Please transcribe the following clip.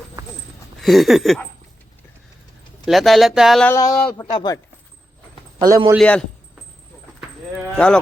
લેતા લેતા, હાલ હાલ હાલ ફટાફટ. હલે મોલી, હાલ ચાલો.